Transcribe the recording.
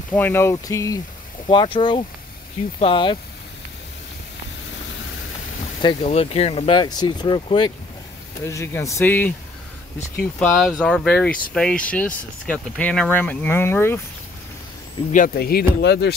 2.0 T Quattro Q5. Take a look here in the back seats real quick. As you can see, these Q5s are very spacious. It's got the panoramic moonroof. You've got the heated leather